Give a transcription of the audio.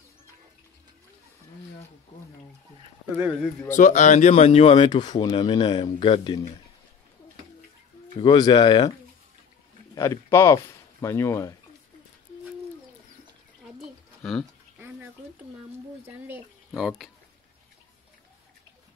So aya ndiye manure amene tufuna amene aya mu garden aya. Because aya ali powerful manure aya. Adi. Hmm? Anakuti mambuza mbele. Okay.